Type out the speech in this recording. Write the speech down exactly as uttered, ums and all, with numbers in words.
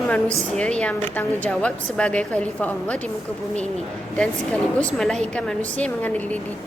Manusia yang bertanggungjawab sebagai khalifah Allah di muka bumi ini dan sekaligus melahirkan manusia yang mengenali.